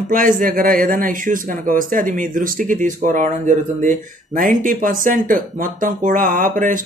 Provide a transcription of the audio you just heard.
Employees దగ్గర ఏదైనా issues కనుక వస్తే అది మీ దృష్టికి తీసుకురావడం జరుగుతుంది. 90% మొత్తం కూడా ఆపరేషన్.